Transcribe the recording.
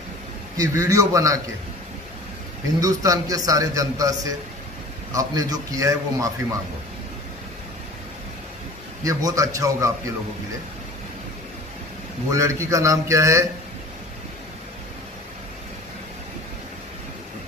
की वीडियो बना के हिंदुस्तान के सारे जनता से आपने जो किया है वो माफ़ी मांगो। ये बहुत अच्छा होगा आपके लोगों के लिए। वो लड़की का नाम क्या है?